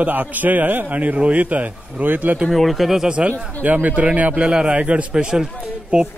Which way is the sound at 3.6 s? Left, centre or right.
Right.